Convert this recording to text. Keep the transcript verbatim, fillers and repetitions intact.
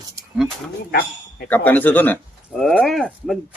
กลับ กลับกันซื้อต้นน่ะ เออ มัน